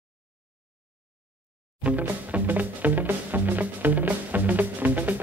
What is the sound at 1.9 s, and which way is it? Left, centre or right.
Music, right.